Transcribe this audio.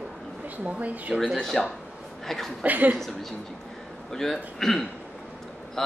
为什么会有人在笑？太空漫游是什么心情？我觉得。